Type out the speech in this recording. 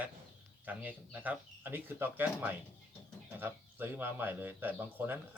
สกันไงนะครับ อันนี้คือเตาแก๊สใหม่ นะครับ ซื้อมาใหม่เลย แต่บางคนนั้น